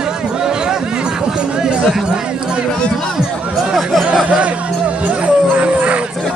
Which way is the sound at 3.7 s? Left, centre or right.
Centre.